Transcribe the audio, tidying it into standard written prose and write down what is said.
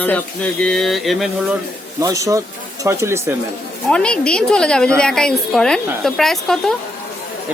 আপনাকে এমএল হলো 946 এমএল। অনেক দিন চলে যাবে যদি একা ইউজ করেন। তো প্রাইস কত?